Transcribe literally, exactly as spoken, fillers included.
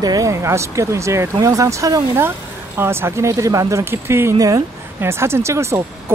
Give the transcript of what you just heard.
아쉽게도 이제 동영상 촬영이나 어, 자기네들이 만드는 깊이 있는 예, 사진 찍을 수 없고.